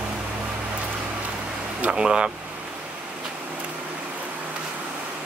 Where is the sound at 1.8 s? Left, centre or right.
Centre.